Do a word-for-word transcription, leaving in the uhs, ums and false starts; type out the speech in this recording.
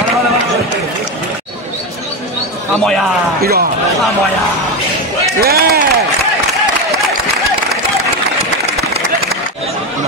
Vamos allá. Mira. Vamos allá. Bien.